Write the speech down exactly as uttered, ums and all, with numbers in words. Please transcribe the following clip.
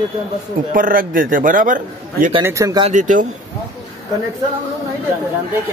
देते हैं बस। ऊपर रख देते हैं, बराबर। ये कनेक्शन कहाँ देते हो? कनेक्शन हम लोग नहीं देते।